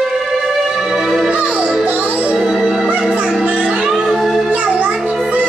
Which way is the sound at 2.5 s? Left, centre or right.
Centre.